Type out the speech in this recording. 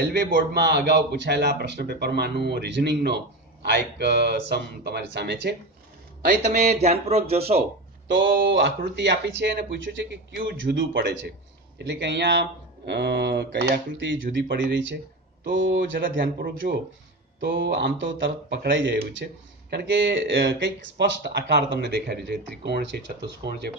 Railway બોર્ડમાં અગાઉ પૂછાયેલા પ્રશ્ન પેપરમાંનું રિઝનિંગનો આ એક સમ તમારી સામે છે. અહીં તમે ધ્યાનપૂર્વક જોશો તો આકૃતિ આપી છે અને પૂછ્યું છે કે કયું જુદું પડે છે, એટલે કે અહીંયા કઈ આકૃતિ જુદી પડી રહી છે. તો જરા ધ્યાનપૂર્વક જુઓ તો આમ તો તરત પકડાઈ જાય એવું છે, કારણ કે કંઈક સ્પષ્ટ આકાર તમને દેખાઈ રહ્યો છે. ત્રિકોણ છે, ચતુષ્કોણ છે.